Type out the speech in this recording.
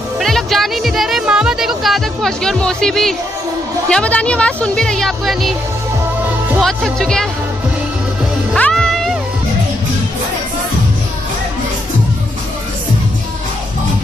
बड़े लोग जाने ही नहीं दे रहे। मामा देखो कहाँ तक पहुंच गए और मौसी भी। यहाँ पता नहीं आवाज सुन भी रही है आपको या नहीं। बहुत थक चुके हैं। हाय।